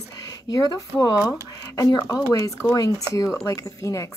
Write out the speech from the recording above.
You're the Fool, and you're always going to, like the phoenix.